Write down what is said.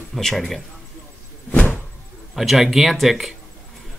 Let's try it again. A gigantic.